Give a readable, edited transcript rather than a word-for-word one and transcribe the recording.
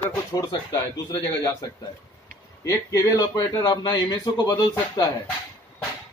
को छोड़ सकता है, दूसरे जगह जा सकता है। एक केबल ऑपरेटर अपना एमएसओ को बदल सकता है।